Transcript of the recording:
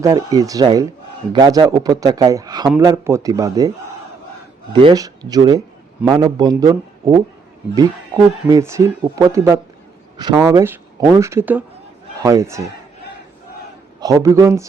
Israel Gaza উপত্যকায় হামলার প্রতিবাদে দেশ জুড়ে মানববন্ধন ও বিক্ষোভ মিছিল ও প্রতিবাদ সমাবেশ অনুষ্ঠিত হয়েছে। হবিগঞ্জ।